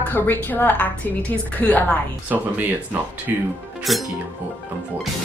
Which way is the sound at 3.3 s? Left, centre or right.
Right.